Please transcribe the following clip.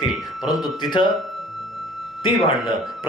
परंतु तिथं ती भांडणं.